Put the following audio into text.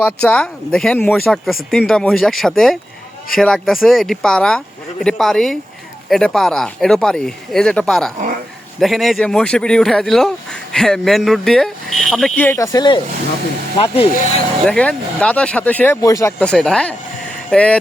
বাচ্চা দেখেন মহিষ রাখতেছে, তিনটা মহিষ একসাথে সে রাখতেছে। এটি পাড়া, এটি পারি, এটা পাড়া, এটা পারি, এই যে এটা পাড়া। দেখেন এই যে মহিষে পিড়ি উঠাই দিল মেন রোড দিয়ে। আপনি কি এটা ছেলে? নাতি। দেখেন দাদার সাথে সে মহিষ রাখতেছে এটা। হ্যাঁ।